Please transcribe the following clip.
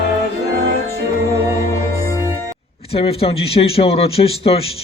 Chcemy w tą dzisiejszą uroczystość.